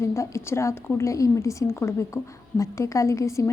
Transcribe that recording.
ಎಚ್ಚರ ಆದ ಕೂಡಲೇ ಈ ಮೆಡಿಸಿನ್ ಕೊಡಬೇಕು. ಮತ್ತೆ ಕಾಲಿಗೆ ಸಿಮೆಂಟ್.